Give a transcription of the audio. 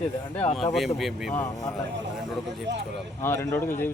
అంటే బియ్యం బియ్యం బియ్యం రెండు ఉడకలు చేయించుకోవాలి. రెండు అడుగులు.